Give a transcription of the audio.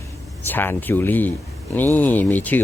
ชานทิวลี่ นี่มีชื่อ